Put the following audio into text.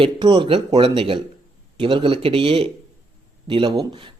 பெற்றோர்கள், குழந்தைகள் இவர்களுக்கிடையே நிலவும்.